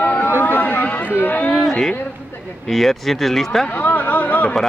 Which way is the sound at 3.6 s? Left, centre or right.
Left.